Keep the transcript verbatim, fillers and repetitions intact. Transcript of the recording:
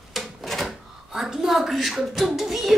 Одна крышка, тут две.